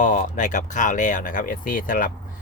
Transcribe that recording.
ได้กับข้าวแล้วนะครับ FC สำหรับ